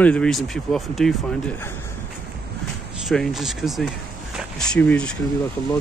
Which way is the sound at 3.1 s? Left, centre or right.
Centre.